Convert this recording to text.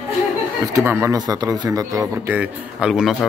Es que mamá nos está traduciendo todo porque algunos